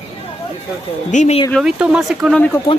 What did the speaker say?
Dime, ¿y el globito más económico cuánto?